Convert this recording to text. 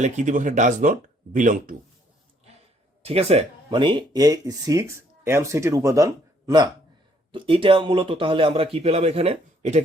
কি দিব এখানে? Does not belong to, ঠিক আছে? মানে এই 6 এম সেটের উপাদান না। তো এটা মূলত তাহলে আমরা কি পেলাম এখানে? এটা।